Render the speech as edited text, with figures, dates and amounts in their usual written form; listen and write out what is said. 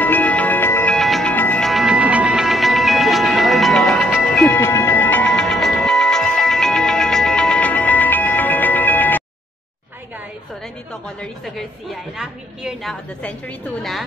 Hi guys! So nandito ako, Larissa Garcia, and I'm here now at the Century Tuna.